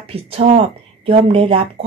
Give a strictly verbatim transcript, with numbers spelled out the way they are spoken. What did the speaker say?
ผิดชอบย่อมได้รับ